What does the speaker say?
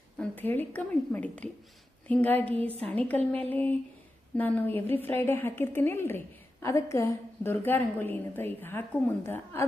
ಅಂಥೇಳಿ ಕಮೆಂಟ್ ಮಾಡಿದ್ರಿ. ಹೀಗಾಗಿ ಸಾಣಿಕಲ್ ಮೇಲೆ ನಾನು ಎವ್ರಿ ಫ್ರೈಡೆ ಹಾಕಿರ್ತೀನಿ ಅಲ್ರಿ, ಅದಕ್ಕೆ ದುರ್ಗಾ ರಂಗೋಲಿ ಏನದ ಈಗ ಹಾಕು ಮುಂದೆ.